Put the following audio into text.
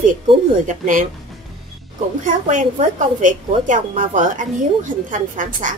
Việc cứu người gặp nạn. Cũng khá quen với công việc của chồng mà vợ anh Hiếu hình thành phản xạ.